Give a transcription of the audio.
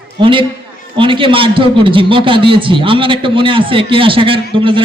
অনেকে মারধর করেছি, বকা দিয়েছি। আমার একটা মনে আছে, কেয়া শাখার তোমরা যারা।